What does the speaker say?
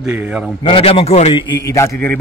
Era un po'. Non abbiamo ancora i dati di.